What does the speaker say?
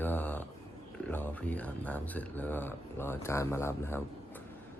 ก็ รอพี่อาบน้ำเสร็จแล้วก็รออาจารย์มารับนะครับ